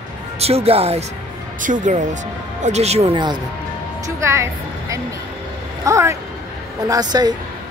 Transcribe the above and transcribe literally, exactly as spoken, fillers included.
Two guys, two girls, or just you and your husband? Two guys and me. All right. When I say